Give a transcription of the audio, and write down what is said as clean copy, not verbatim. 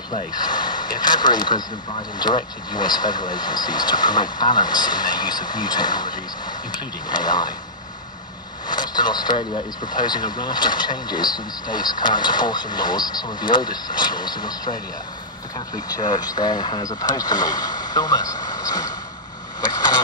Place. In February, President Biden directed US federal agencies to promote balance in their use of new technologies, including AI. Western Australia is proposing a raft of changes to the state's current abortion laws, some of the oldest such laws in Australia. The Catholic Church there has opposed the move. Phil Mercer has more. Western